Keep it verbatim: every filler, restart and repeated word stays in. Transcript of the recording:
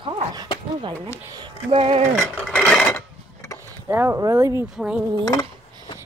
Car. I was like, bruh. That would really be playing me.